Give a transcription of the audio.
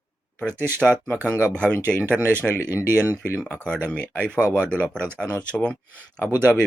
ప్రతిష్టాత్మకంగా భావించే International Indian Film Academy IIFA అవార్డుల ప్రదానోత్సవం అబుదాబి.